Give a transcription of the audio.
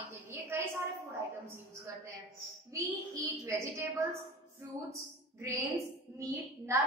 के लिए कई सारे food items use करते हैं। We eat vegetables, fruits, grains, meat, nuts.